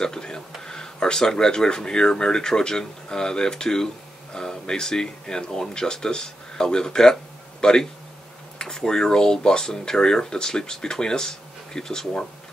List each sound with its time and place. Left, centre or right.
0.0 s speech: centre